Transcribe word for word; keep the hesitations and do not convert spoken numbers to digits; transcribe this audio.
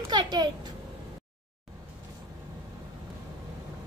Cut it.